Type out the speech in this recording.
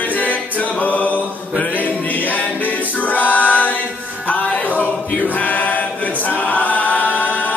Predictable, but in the end it's right. I hope you had the time.